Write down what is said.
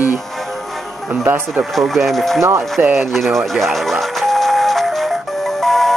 Ambassador program. If not, then you know what, you're out of luck.